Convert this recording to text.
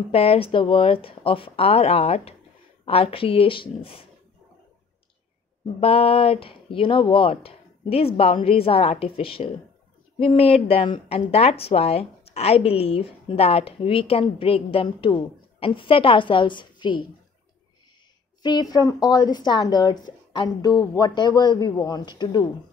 Compares the worth of our art, our creations. But you know what? These boundaries are artificial. We made them, and that's why I believe that we can break them too and set ourselves free. Free from all the standards and do whatever we want to do.